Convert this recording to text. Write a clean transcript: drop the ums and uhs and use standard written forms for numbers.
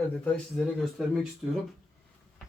Detayı sizlere göstermek istiyorum.